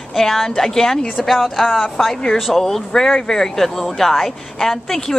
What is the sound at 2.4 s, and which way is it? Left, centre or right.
Speech, centre.